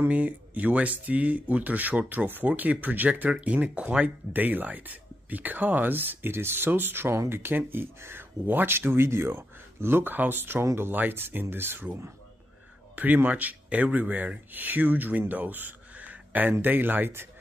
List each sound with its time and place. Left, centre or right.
0.1 s speech: right
10.9 s speech: right